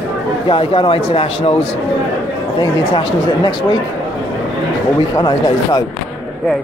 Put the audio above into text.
Yeah, going on internationals. I think the internationals next week. Or week, oh no. Yeah.